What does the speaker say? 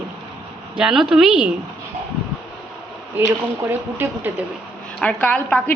জানো তুমি? এইরকম করে কুটে কুটে দেবে। আর কাল পাখি।